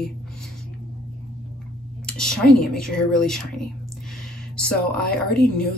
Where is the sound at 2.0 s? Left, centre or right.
Centre.